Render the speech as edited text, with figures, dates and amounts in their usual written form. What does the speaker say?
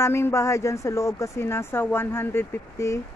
Maraming bahay dyan sa loob kasi nasa 150.